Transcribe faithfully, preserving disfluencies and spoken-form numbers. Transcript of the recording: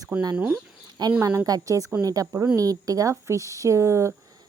చేసుకున్నాను. అండ్ మనం కట్ చేసుకునేటప్పుడు నీట్గా ఫిష్.